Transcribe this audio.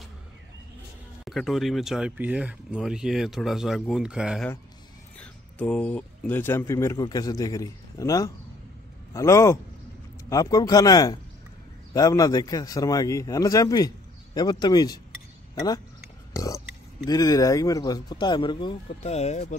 कटोरी में चाय पी है और ये थोड़ा सा गूंद खाया है। तो ये चैम्पी मेरे को कैसे देख रही है ना। हेलो, आपको भी खाना है? साहब ना देखे, शर्मा गई है ना चैम्पी, ये बदतमीज है ना। धीरे धीरे आएगी मेरे पास, पता है मेरे को, पता है।